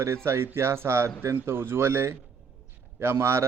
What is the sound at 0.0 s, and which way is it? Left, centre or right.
Speech, right.